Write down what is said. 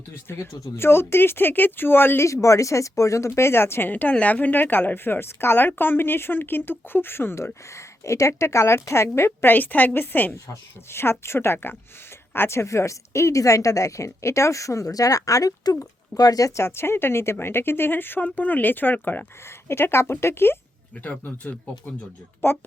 34 থেকে 44। 34 থেকে 44 body size পর্যন্ত পেয়ে যাচ্ছেন। এটা lavender colour viewers, colour combination কিন্তু খুব সুন্দর। এটা একটা কালার থাকবে, প্রাইস থাকবে সেম। 700। 700 টাকা। আচ্ছা ভিউয়ার্স, এই ডিজাইনটা দেখেন, এটাও সুন্দর। যারা আরেকটু গর্জাস চাচ্ছেন, এটা নিতে পারেন। এটা কিন্তু এখানে সম্পূর্ণ লেচওয়ার্ক করা। এটার কাপড়টা কি? এটা আপনার হচ্ছে পপকর্ন জর্জেট।